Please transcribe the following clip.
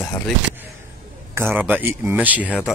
متحرك كهربائي، ماشي هذا.